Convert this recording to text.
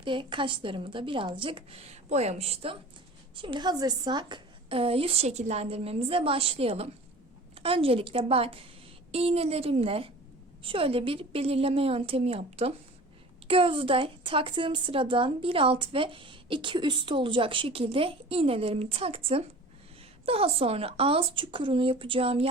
Ve kaşlarımı da birazcık boyamıştım. Şimdi hazırsak yüz şekillendirmemize başlayalım. Öncelikle ben iğnelerimle şöyle bir belirleme yöntemi yaptım. Gözde taktığım sıradan bir alt ve iki üst olacak şekilde iğnelerimi taktım. Daha sonra ağız çukurunu yapacağım.